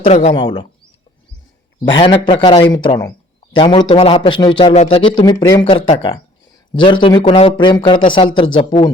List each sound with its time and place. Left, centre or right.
0.0 s a man's voice: left
2.0 s a man's voice: left